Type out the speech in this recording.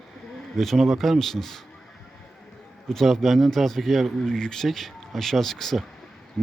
Betona bakar mısınız? Bu taraf benden taraftaki yer yüksek, aşağısı kısa.